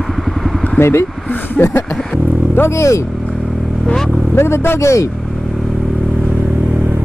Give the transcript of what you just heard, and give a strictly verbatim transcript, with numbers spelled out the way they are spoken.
Maybe. Doggy! What? Look at the doggy!